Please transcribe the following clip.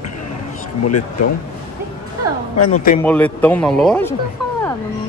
Acho que moletão. Então. Mas não tem moletão na loja? Tô falando, não.